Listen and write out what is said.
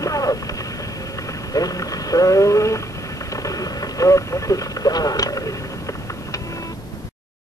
Love. And so he had to die.